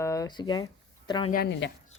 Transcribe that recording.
શું કહેવાય, ત્રણ જાની લે.